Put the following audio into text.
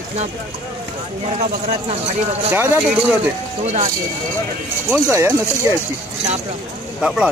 इतना उम्र का बकरा, इतना भारी बकरा। क्या दांत है? दो दांत है। दो दांत है। कौन सा है यार, नस्ल क्या है इसकी? टापरा। टापड़ा।